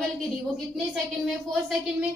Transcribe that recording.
करी, वो कितने सेकंड में, 4 सेकंड में।